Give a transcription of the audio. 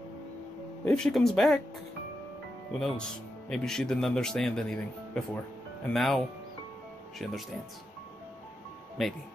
If she comes back, who knows? Maybe she didn't understand anything before, and now she understands. Maybe.